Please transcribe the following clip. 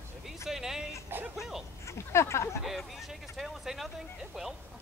If he say nay, it will. If he shake his tail and say nothing, it will.